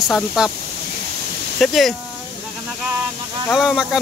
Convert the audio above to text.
Santap. Sip, Ji. Makan, makan, makan. Halo, makan.